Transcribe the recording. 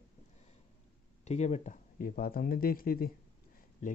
ठीक है बेटा, ये बात हमने देख ली थी।